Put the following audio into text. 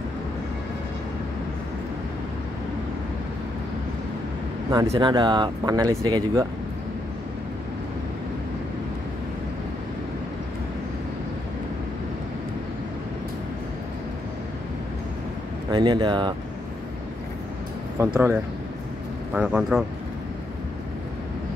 Nah, di sana ada panel listriknya juga. Nah, ini ada kontrol ya, panel kontrol.